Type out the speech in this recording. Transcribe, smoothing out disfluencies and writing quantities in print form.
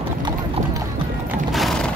(no speech)